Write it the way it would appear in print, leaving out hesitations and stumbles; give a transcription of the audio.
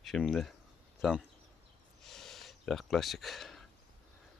Şimdi tam yaklaşık.